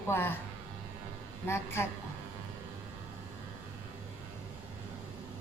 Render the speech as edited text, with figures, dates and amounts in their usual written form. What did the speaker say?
กว่า มักคัก.